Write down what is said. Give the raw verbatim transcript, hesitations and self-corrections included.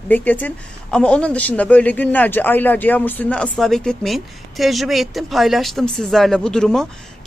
Bekletin. Ama onun dışında böyle günlerce, aylarca yağmur suyunda asla bekletmeyin. Tecrübe ettim, paylaştım sizlerle bu durumu.